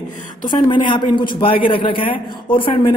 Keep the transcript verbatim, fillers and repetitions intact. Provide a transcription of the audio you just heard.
तो फ्रेंड मैंने यहाँ पे इनको छुपा के रख रखा है। और फ्रेंड मैंने